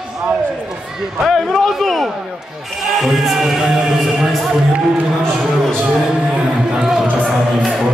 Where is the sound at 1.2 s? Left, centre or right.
Centre.